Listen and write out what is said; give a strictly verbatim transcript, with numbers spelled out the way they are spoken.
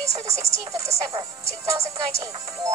News for the sixteenth of December, two thousand nineteen.